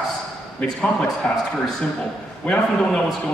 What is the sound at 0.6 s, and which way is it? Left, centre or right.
Speech, left.